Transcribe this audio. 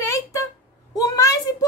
Direita, o mais importante.